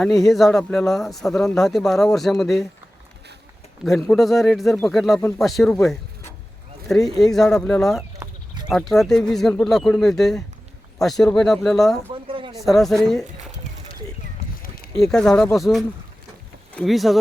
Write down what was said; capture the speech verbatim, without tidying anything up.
आणि हे झाड आपल्याला साधारण दहा ते बारा वर्षामध्ये घनफुटाचा रेट जर पकडला आपण पाचशे रुपये, तरी एक झाड आपल्याला अठरा ते वीस घनफूट लाकूड मिळते. पाचशे रुपयाने आपल्याला सरासरी एका झाडापासून वीस हजार.